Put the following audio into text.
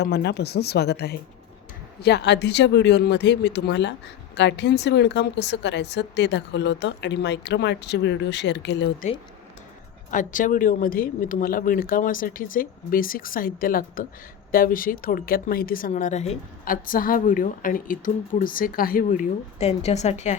मनापासून स्वागत आहे. या आधीच्या व्हिडिओमध्ये मी तुम्हाला गाठींचं विणकाम कसं करायचं ते दाखवलं होतं आणि मायक्रम आर्टचे व्हिडिओ शेअर केले होते. आजच्या व्हिडिओमध्ये मी तुम्हाला विणकामासाठी जे बेसिक साहित्य लागतं त्याविषयी थोडक्यात माहिती सांगणार आहे. आजचा हा व्हिडिओ आणि इथून पुढचे काही व्हिडिओ त्यांच्यासाठी.